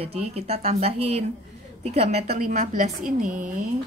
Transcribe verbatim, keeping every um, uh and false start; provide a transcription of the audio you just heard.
Jadi kita tambahin tiga meter lima belas ini.